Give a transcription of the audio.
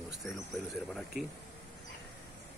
Ustedes lo pueden observar aquí.